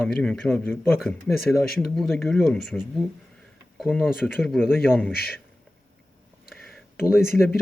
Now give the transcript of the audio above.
Tamiri mümkün olabiliyor. Bakın mesela şimdi burada görüyor musunuz? Bu kondansatör burada yanmış. Dolayısıyla bir